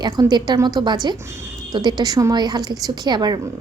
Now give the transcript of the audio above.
এখন 1:30টার মতো বাজে, তো 1:30টার সময় হালকা কিছু খেয়ে আবার